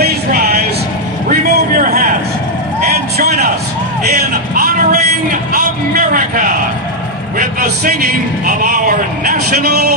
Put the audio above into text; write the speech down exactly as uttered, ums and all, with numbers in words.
Please rise, remove your hats, and join us in honoring America with the singing of our national.